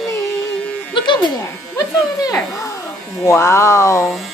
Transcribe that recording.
Look over there. What's over there? Wow.